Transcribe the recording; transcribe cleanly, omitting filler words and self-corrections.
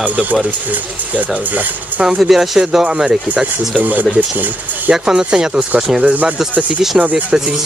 Do Pucharu Świata w Lahti. Pan wybiera się do Ameryki, tak? Ze swoimi podopiecznymi. Jak pan ocenia tą skocznię? To jest bardzo specyficzny obiekt,